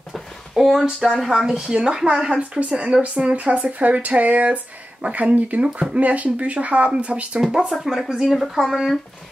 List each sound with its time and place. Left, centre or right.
0.6 s a woman's voice: centre; by 5.6 s right
5.6 s a woman's voice: right
5.9 s speech: right
7.3 s speech: centre